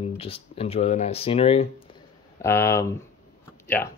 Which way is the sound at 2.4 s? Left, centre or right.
Centre.